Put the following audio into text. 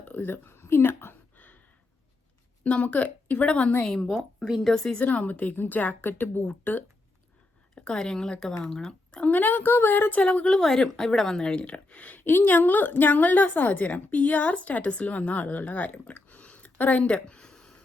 ഇത്. പിന്നെ നമുക്ക് ഇവിടെ വന്നു കഴിയുമ്പോൾ വിന്റർ സീസൺ ആകുമ്പോഴത്തേക്കും ജാക്കറ്റ്, ബൂട്ട് കാര്യങ്ങളൊക്കെ വാങ്ങണം. അങ്ങനെയൊക്കെ വേറെ ചിലവുകൾ വരും ഇവിടെ വന്നു കഴിഞ്ഞിട്ട്. ഇനി ഞങ്ങളുടെ സാഹചര്യം, PR സ്റ്റാറ്റസിൽ വന്ന ആളുകളുടെ കാര്യം പറയും. റെൻറ്റ്.